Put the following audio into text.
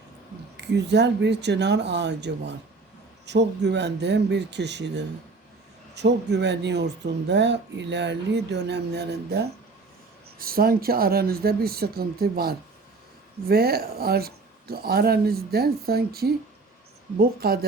Güzel bir çınar ağacı var. Çok güvendiğin bir kişidir. Çok güveniyorsun da ilerli dönemlerinde sanki aranızda bir sıkıntı var. Ve aranızdan sanki bu kadar.